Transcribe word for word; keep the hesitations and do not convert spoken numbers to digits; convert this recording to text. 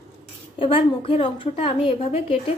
এবার মুখের অংশটা আমি এভাবে কেটে।